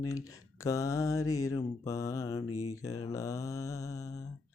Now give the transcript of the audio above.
കാരിരും പാണികളാ.